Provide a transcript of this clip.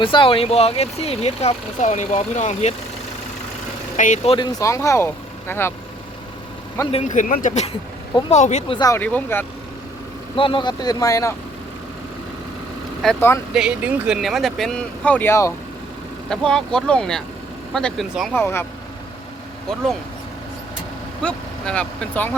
มื้อเช้านี่บอก FC ผิดครับมื้อเช้านี่บอกพี่น้องผิด ไอตัวดึงสองเผานะครับ มันดึงขึ้นมันจะเป็น ผมบอกผิดมื้อเช้านี่ผมก็ นอนนอนก็ตื่นใหม่เนาะ ไอตอนดึงขึ้นเนี่ยมันจะเป็นเผาเดียว แต่พอกดลงเนี่ย มันจะขึ้นสองเผาครับ กดลง ปึ๊บนะครับ เป็นสอง